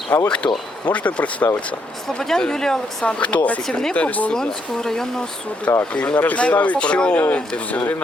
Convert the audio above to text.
А ви хто? Можете представитися? Слободян Юлія Олександрівна, Хто? працівник Оболонського районного суду. Так, і на підставі чого? Все время.